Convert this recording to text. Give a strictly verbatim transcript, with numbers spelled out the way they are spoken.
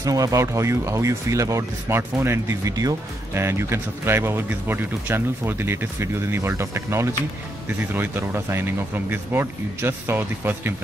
Know about how you how you feel about the smartphone and the video, and you can subscribe our Gizbot YouTube channel for the latest videos in the world of technology. This is Rohit Arora signing off from Gizbot. You just saw the first impression.